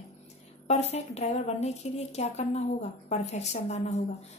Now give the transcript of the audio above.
Perfect driver बनने के लिए क्या करना होगा? परफेक्शन लाना होगा।